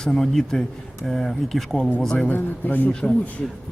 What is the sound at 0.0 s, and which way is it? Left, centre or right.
A man's voice, centre.